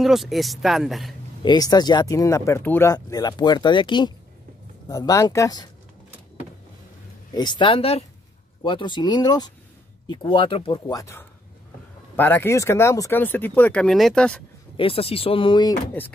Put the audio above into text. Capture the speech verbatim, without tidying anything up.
Estándar. Estas ya tienen apertura de la puerta de aquí. Las bancas estándar, cuatro cilindros y cuatro por cuatro. Para aquellos que andaban buscando este tipo de camionetas, estas sí son muy escasas.